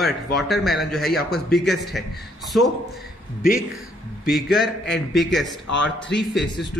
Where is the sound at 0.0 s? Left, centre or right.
Centre.